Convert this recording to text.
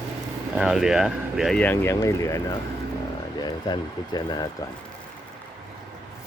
อ้าวเหลือยังไม่เหลือเนาะ เดี๋ยวท่านพิจารณาก่อน